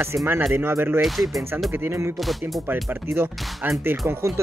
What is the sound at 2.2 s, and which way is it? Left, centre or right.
Speech, centre.